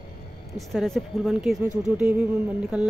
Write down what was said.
इस तरह से फूल बन के इसमें छोटे छोटे भी निकल।